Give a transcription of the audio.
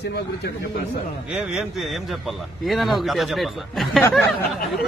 Cinema గురించి చెప్పండి sir. ఏం చెప్పాలా? ఏదైనా ఒకటి. కథ చెప్పాలా?